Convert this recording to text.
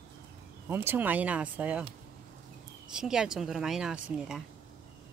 엄청 많이 나왔어요. 신기할 정도로 많이 나왔습니다.